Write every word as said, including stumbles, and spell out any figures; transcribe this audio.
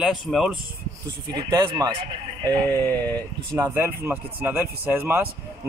Καλέσουμε όλους τους φοιτητές μας, ε, τους συναδέλφους μας και τις συναδέλφισσές μας.